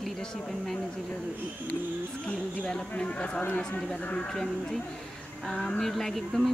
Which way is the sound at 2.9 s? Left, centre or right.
Left.